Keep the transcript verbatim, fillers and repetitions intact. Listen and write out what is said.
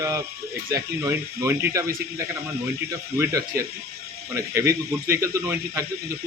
Exactly no এন্ট্রিটা basically দেখেন, আমরা no এন্ট্রিটা fluid রাখছি আর কি। মানে heavy goods vehicle তো নো এন্ট্রি থাকবে, কিন্তু।